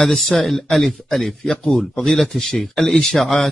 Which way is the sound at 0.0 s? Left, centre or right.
Centre.